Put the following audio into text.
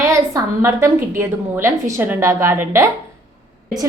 സമ്മർദ്ദം കിട്ടിയത് മൂലം ഫിഷർ ഉണ്ടാകാറുണ്ട്.